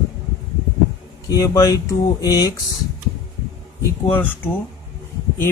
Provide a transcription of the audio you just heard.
K by two x equals to A.